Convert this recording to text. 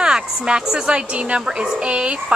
Max. Max's ID number is A.